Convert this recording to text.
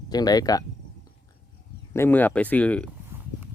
จังใดกะ ในเมื่อไปซื้อ